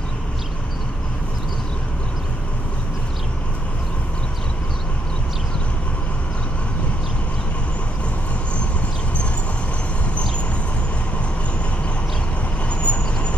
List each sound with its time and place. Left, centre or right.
12.8 s vehicle: left